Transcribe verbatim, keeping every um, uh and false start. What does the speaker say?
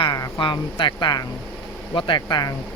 ความแตกต่าง ว่าแตกต่าง